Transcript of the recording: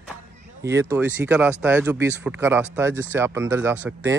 ये तो इसी का रास्ता है जो 20 फुट का रास्ता है जिससे आप अंदर जा सकते हैं।